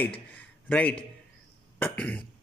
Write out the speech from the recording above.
Right.